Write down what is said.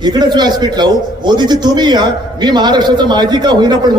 इकडेच व्यासपीठ लावू. मोदीजी, तुम्ही या, मी महाराष्ट्राचा माजी का होईना पण.